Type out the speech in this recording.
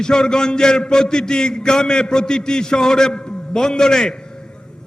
কিশোরগঞ্জের প্রতিটি গ্রামে, প্রতিটি শহরে, বন্দরে।